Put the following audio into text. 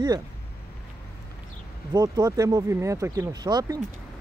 Voltou a ter movimento aqui no shopping.